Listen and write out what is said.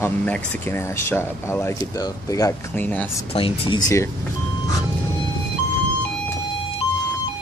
A Mexican ass shop. I like it though. They got clean ass plain tees here.